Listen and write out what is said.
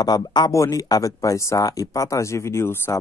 Kapab abòne avèk paj sa e pataje videyo sa.